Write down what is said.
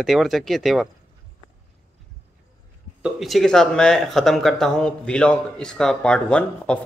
तेवर चेक किए, तेवर। तो इसी के साथ मैं ख़त्म करता हूँ व्लॉग इसका पार्ट 1 ऑफ।